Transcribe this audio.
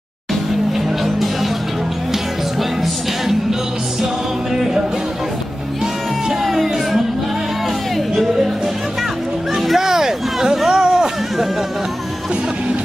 Yeah! Oh!